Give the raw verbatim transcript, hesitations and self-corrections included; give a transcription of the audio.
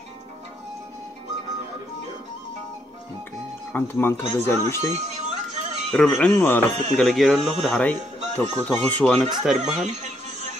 ሓንቲ ማንካ በዛ ንእሽተይ ርብዕን ዋላ ፍርቅን ገለ ገይረ ኣለኹ። ዳሕራይ ተኸስዋ ነቲ እንታይ ይበሃል።